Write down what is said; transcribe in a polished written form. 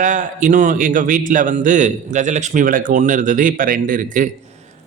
இன்னும் எங்கள் வீட்டில் வந்து கஜலட்சுமி விளக்கு ஒன்று இருந்தது, இப்போ 2 இருக்குது.